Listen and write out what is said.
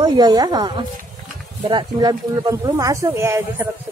Oh iya ya, berat 90-80 masuk ya di 100.